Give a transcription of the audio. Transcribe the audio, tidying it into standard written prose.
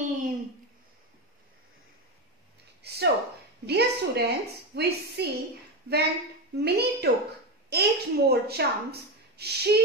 So, dear students, we see when Minnie took 8 more jumps, she